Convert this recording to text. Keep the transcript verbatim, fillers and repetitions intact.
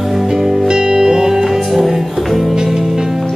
光在哪里？